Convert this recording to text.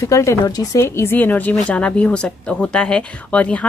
Difficult energy से easy energy में जाना भी होता है। और यहाँ।